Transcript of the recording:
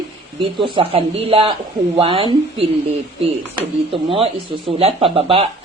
Bito sa Kandila, Juan Felipe. So dito mo isusulat pababa.